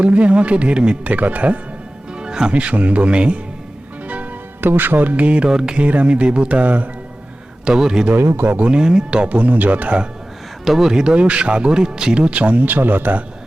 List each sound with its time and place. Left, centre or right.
0.0 s speech: right
1.0 s speech: right
2.1 s music: right
2.5 s speech: right
4.6 s music: right
5.5 s music: centre
5.7 s speech: right
6.6 s speech: right
7.6 s a man's voice: centre
8.1 s speech: right
8.7 s speech: centre
9.3 s speech: right
10.7 s speech: centre; by 12.6 s right
12.6 s music: right